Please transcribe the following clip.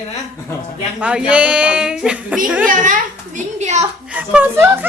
นะ เป่าเยง วิ่งเดียวนะวิ่งเดียว สู้ค่ะ.